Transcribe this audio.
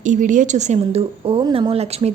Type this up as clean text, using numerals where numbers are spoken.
ఈ వీడియో చూసే ముందు ఓం నమో లక్ష్మీ.